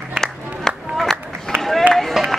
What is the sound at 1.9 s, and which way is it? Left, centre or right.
Run, centre.